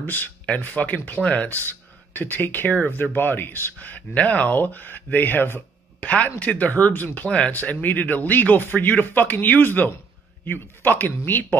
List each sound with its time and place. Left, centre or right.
0.0 s speech: left
3.7 s speech: left
6.0 s speech: left
7.2 s speech: centre